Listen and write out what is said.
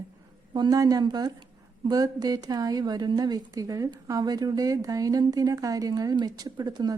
ഒന്നാം number birth ഡേറ്റായി വരുന്ന വ്യക്തികൾ അവരുടെ ദൈനംദിന കാര്യങ്ങൾ മെച്ചപ്പെടുത്തുന്നതിന്.